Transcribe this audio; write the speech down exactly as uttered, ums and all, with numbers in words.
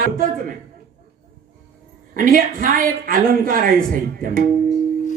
होतच नाही. आणि हे हा एक अलंकार आहे साहित्यामध्ये.